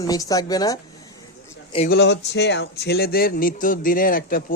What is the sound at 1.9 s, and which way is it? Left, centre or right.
Speech, left.